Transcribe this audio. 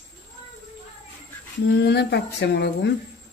3 പച്ചമുളകും.